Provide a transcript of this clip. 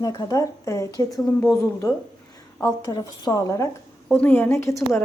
Kadar kettle'ım bozuldu. Alt tarafı su alarak. Onun yerine kettle.